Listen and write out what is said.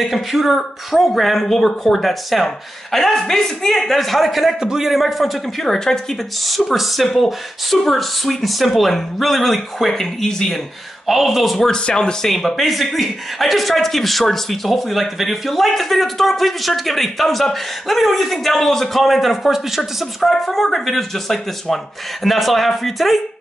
The computer program will record that sound. And that's basically it. That is how to connect the Blue Yeti microphone to a computer. I tried to keep it super simple, super sweet and simple, and really, really quick and easy, and all of those words sound the same. But basically, I just tried to keep it short and sweet, so hopefully you liked the video. If you liked this video tutorial, please be sure to give it a thumbs up. Let me know what you think down below as a comment, and of course, be sure to subscribe for more great videos just like this one. And that's all I have for you today.